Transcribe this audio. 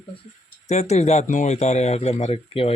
33 દાંત ન હોય તારે આગળ મારે કહેવાય.